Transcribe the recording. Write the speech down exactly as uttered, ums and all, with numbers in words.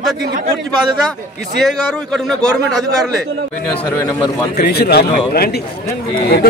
దీనికి పూర్తి బాధ్యత ఈ సిఐ గారు, ఇక్కడ ఉన్న గవర్నమెంట్ అధికారులే. Revenue survey number one ఫిఫ్టీలో ఈ.